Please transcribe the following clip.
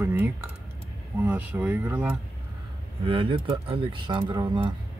Ник у нас выиграла Виолетта Александровна.